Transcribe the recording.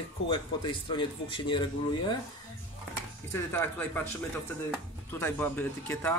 Kółek po tej stronie dwóch się nie reguluje. I wtedy tak jak tutaj patrzymy, to wtedy tutaj byłaby etykieta.